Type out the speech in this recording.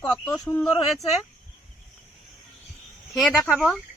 কত সুন্দর হয়েছে, খেয়ে দেখাবো।